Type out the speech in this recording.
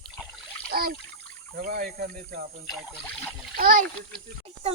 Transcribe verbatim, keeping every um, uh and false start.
ठेवा एखाद्याचं आपण काय करू शकतो.